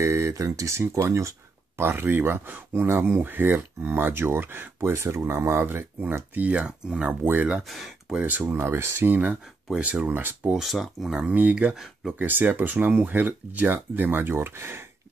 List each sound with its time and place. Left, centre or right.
0.0 s speech: right; by 7.6 s centre
7.6 s speech: centre
8.1 s speech: centre; by 9.1 s right
9.1 s speech: centre
10.5 s speech: centre
11.2 s speech: centre
11.7 s speech: centre
12.2 s speech: right